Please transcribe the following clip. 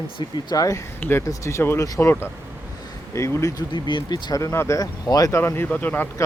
NCP চায়, latest হিসাব হলো 16টা। এইগুলি যদি বিএনপি ছেড়ে না দেয়, হয় তারা নির্বাচন আটকাবে।